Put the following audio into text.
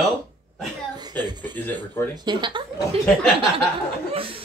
No? No. Okay, is it recording? Yeah. Okay.